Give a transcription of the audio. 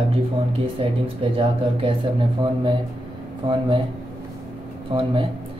5G phone की settings पे जाकर कैसे अपने फ़ोन में।